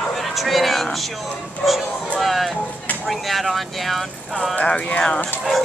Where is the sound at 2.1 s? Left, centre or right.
Centre.